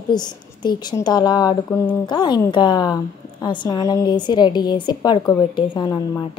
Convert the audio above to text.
తీక్షంతో అలా ఆడుకున్నాక ఇంకా స్నానం చేసి రెడీ చేసి పడుకోబెట్టేసాను అనమాట.